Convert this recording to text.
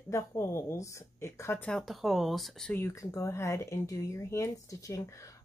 The holes, it cuts out the holes so you can go ahead and do your hand stitching.